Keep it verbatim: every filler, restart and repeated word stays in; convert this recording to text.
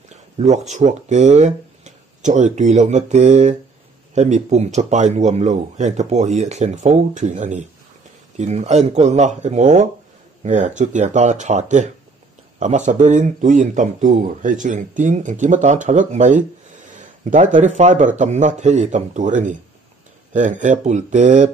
Luak chuak te, chaw ei tui lo na te, hemi pum chapai nuam lo heng te pawh hi a thlen fo thin ani. Tin a enkawl na emaw nge chutiang tana tha te. Ama saberin tui in tam tur hei chu engtin engkim atan tha vek mai. Dietary fiber tamna thei ei tam tur ani. Heng apple te.